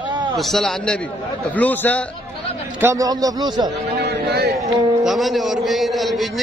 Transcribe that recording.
بالصلاة على النبي. فلوسها كم يا عمده؟ فلوسها 48,000 جنيه.